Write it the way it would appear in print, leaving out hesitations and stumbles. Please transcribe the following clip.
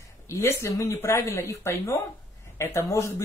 И если мы неправильно их поймем, это может быть.